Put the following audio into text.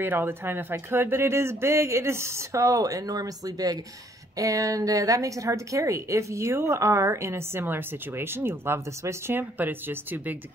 It all the time if I could, but it is big. It is so enormously big. And that makes it hard to carry. If you are in a similar situation, you love the SwissChamp, but it's just too big to